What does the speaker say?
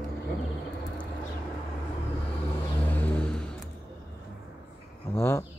Ана.